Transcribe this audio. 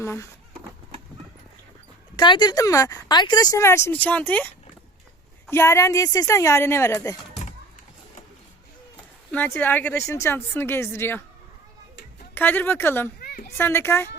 Tamam. Kaydırdın mı? Arkadaşına ver şimdi çantayı. Yaren diye seslen, Yaren'e ver hadi. Mert de arkadaşının çantasını gezdiriyor. Kaydır bakalım. Sen de kay.